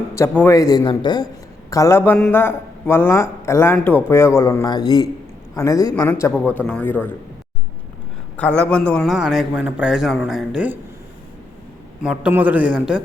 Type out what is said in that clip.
చెప్పబోయేది ఏంటంటే కలబంద వల్ల ఎలాంటి ఉపయోగాలు ఉన్నాయి అనేది మనం చెప్పబోతున్నాం ఈరోజు. కలబంద వలన అనేకమైన ప్రయోజనాలు ఉన్నాయండి. మొట్టమొదటిది ఏంటంటే.